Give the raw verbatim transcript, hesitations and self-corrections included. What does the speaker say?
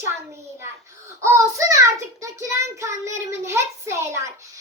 Şanlı hilal. Olsun artık dökülen kanlarımın hepsi helal.